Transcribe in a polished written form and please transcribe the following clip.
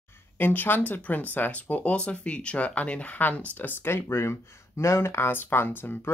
Enchanted Princess will also feature an enhanced escape room known as Phantom.